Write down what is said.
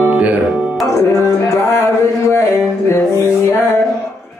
Yeah. Yeah.